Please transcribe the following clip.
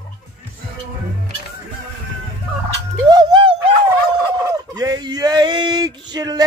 Yeah.